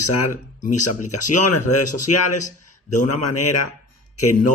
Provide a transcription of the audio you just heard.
Mis aplicaciones, redes sociales, de una manera que no.